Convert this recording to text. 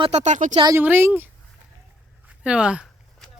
Matatakot siya yung ring. Di ba?